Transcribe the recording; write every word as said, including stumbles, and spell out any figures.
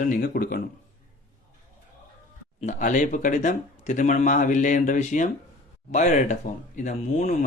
நீங்கள் கொடுக்கணும். இந்த அழைப்பு கடிதம், திருமணமாகவில்லை என்ற விஷயம், பயோடேட்டா ஃபார்ம், இந்த மூணு.